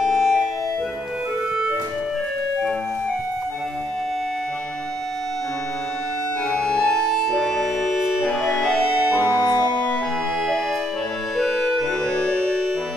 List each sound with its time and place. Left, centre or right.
0.0 s music: centre
6.5 s music: centre
9.2 s music: left
11.3 s music: centre